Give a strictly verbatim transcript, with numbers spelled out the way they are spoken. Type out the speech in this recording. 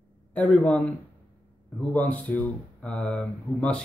Everyone who wants to, um, who must.